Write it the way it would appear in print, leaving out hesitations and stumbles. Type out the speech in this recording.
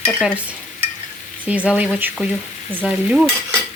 Тепер ось цією заливочкою залю.